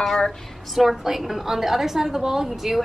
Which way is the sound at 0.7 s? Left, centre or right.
Centre.